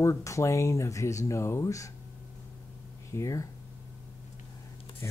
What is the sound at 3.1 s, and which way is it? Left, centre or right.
Speech, left.